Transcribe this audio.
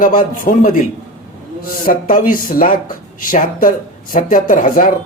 औरंगाबाद झोनमधील 27,76,77,000.